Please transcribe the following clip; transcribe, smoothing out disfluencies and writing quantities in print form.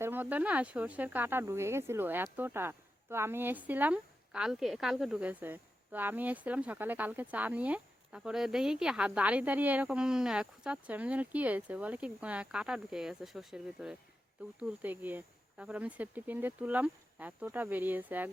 এর মধ্যে না সর্ষের কাঁটা ঢুকে গেছিলো এতটা। তো আমি এসেছিলাম কালকে, কালকে ঢুকেছে। তো আমি এসেছিলাম সকালে কালকে চা নিয়ে, তারপরে দেখি কি হাত দাঁড়িয়ে দাঁড়িয়ে এরকম খুঁচাচ্ছে। আমি যেন কী হয়েছে, বলে কি কাঁটা ঢুকে গেছে সর্ষের ভিতরে। তো তুলতে গিয়ে তারপরে আমি সেফটি পিন দিয়ে তুললাম, এতটা বেরিয়েছে।